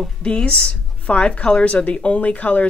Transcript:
These 5 colors are the only colors.